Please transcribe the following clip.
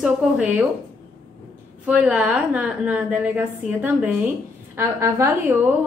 Socorreu, foi lá na delegacia também, avaliou.